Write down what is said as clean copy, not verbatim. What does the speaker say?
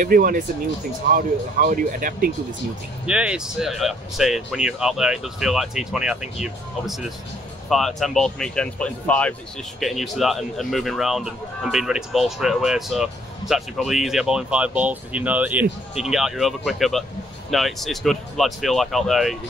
Everyone is a new thing. So how are you adapting to this new thing? Yeah, it's I say when you're out there, it does feel like T20. I think you've obviously there's 5, 10 balls from each end split into fives. It's just getting used to that and moving around and being ready to bowl straight away. So it's actually probably easier bowling five balls because you know that you can get out your over quicker. But no, it's good. Lads feel like out there.